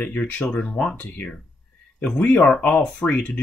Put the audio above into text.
That your children want to hear. If we are all free to do